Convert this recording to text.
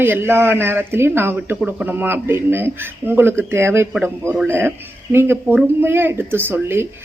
எல்லா நேரத்துலையும் நான் விட்டு கொடுக்கணுமா அப்படின்னு உங்களுக்கு தேவைப்படும் பொருளை நீங்கள் பொறுமையாக எடுத்து சொல்லி.